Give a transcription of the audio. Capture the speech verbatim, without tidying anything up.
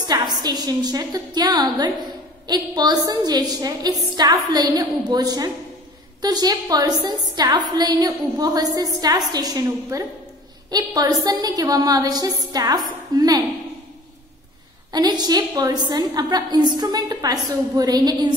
Staff station છે, તો ત્યાં આગળ એક પર્સન જે છે એ સ્ટાફ લઈને ઊભો છે. તો જે પર્સન સ્ટાફ લઈને ઊભો હશે સ્ટાફ સ્ટેશન ઉપર, એ પર્સનને કહેવામાં આવે છે સ્ટાફ મેન. અને જે પર્સન આપણા ઇન્સ્ટ્રુમેન્ટ પાસે ઊભો રહીને.